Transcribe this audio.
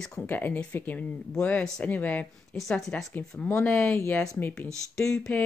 Couldn't get any frigging worse. Anyway, he started asking for money. Yes, me being stupid.